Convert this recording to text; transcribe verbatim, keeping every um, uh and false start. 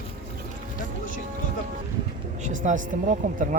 шістнадцятим роком.